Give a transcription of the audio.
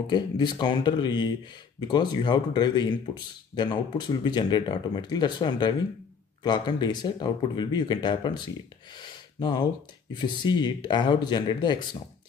Okay, this counter, because you have to drive the inputs, then outputs will be generated automatically. That's why I'm driving clock and reset. Output will be, you can tap and see it. Now if you see it, I have to generate the X now.